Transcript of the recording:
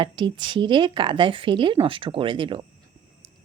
ছিঁড়ে কাদায় ফেলে নষ্ট করে দিল।